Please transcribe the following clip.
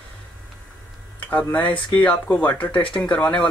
अब मैं इसकी आपको वाटर टेस्टिंग करवाने वाला।